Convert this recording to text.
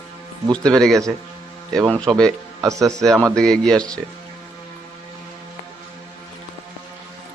বুঝতে পেরে গেছে এবং সবে আস্তে আস্তে আমার দিকে এগিয়ে আসছে।